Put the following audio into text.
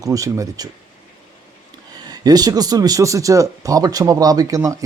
ക്രൂശിൽ മരിച്ചു. യേശുക്രിസ്തുവിൽ വിശ്വസിച്ച് പാപക്ഷമ പ്രാപിക്കുന്ന